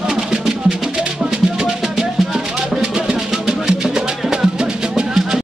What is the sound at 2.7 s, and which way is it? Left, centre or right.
Music, centre.